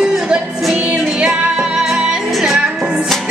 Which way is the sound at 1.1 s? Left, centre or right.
Centre.